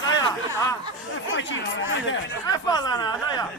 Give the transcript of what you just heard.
Ah, e falla nada, ja.